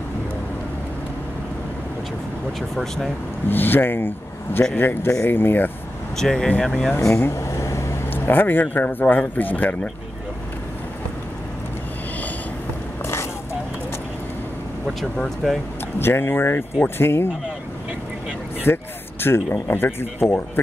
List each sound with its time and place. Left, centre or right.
2.7 s speech: centre
3.4 s speech: left
6.1 s speech: centre
7.0 s air conditioning: left
8.1 s speech: left
13.0 s a sound: left
15.0 s speech: centre
16.0 s speech: left
18.7 s speech: left